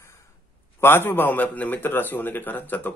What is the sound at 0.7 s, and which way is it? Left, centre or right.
A man's voice, left.